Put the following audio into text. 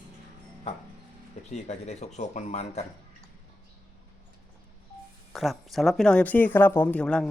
ครับ FC ก็จะได้โชคๆมันๆกัน ครับสำหรับพี่น้อง FC ครับผมที่กำลัง